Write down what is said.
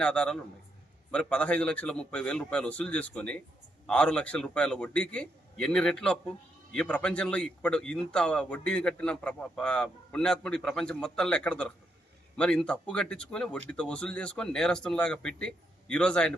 ఆధారాలు ఉన్నాయి. మరి 15,30,000 రూపాయలు వసూలు చేసుకొని 6 లక్షల రూపాయల వడ్డీకి ఎన్ని రెట్లు అప్పు? ఏ ప్రపంచంలో ఇప్పుడు ఇంత వడ్డీ కట్టిన పుణ్యాత్ముడు ఈ ప్రపంచం మొత్తంలో ఎక్కడ దొరకదు. మరి ఇంత అప్పు కట్టించుకొని వడ్డీతో వసూలు చేసుకొని నేరస్తులాగా పెట్టి ఈరోజు ఆయన.